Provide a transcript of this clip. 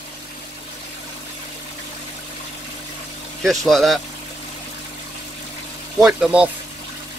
Just like that. Wipe them off.